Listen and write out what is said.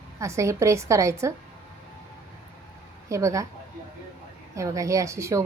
असं हे प्रेस करायचं. हे बघा, हे बघा, हे अशी शेव.